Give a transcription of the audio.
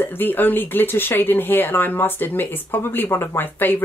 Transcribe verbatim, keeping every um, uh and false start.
The only glitter shade in here, and I must admit it's probably one of my favorites.